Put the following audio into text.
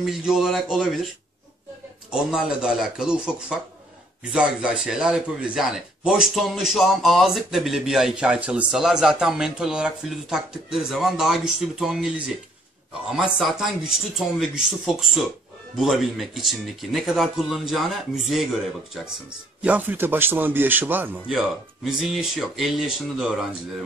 Bilgi olarak olabilir. Onlarla da alakalı ufak ufak güzel güzel şeyler yapabiliriz. Yani boş tonlu şu an ağızlıkla bile bir ay iki ay çalışsalar zaten mental olarak flütü taktıkları zaman daha güçlü bir ton gelecek. Amaç zaten güçlü ton ve güçlü fokusu bulabilmek içindeki. Ne kadar kullanacağına müziğe göre bakacaksınız. Yan flüte başlamanın bir yaşı var mı? Yok, müziğin yaşı yok. 50 yaşında da öğrencilerim.